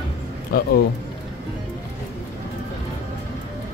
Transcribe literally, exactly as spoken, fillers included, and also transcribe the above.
Uh-oh.